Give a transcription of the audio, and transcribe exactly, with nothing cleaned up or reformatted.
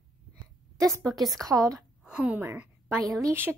This book is called Homer by Alicia.